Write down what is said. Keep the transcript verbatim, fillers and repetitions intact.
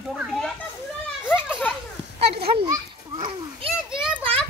এটা ধর।